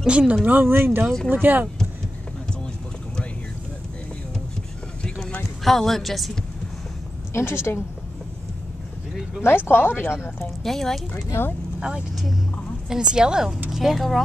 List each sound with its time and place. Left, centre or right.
0.0 s speech: right
0.5 s speech: right
1.0 s speech: centre
1.3 s speech: right
5.6 s speech: centre
7.3 s a woman's voice: left
9.4 s speech: left
10.6 s speech: centre
12.9 s a woman's voice: centre